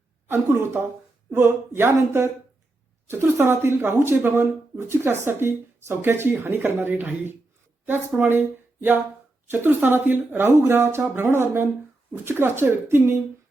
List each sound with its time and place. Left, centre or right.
0.3 s a woman's voice: right